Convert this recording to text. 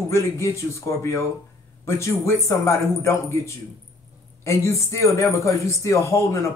Really get you, Scorpio, but you with somebody who don't get you. And you still there because you still holding a